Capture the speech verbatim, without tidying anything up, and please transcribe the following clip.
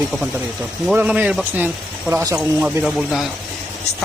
Papunta rito. Wala naman yung airbox na yan. Wala kasi akong available na.